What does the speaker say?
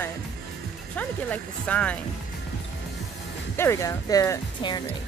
I'm trying to get like the sign. There we go, the Taryn.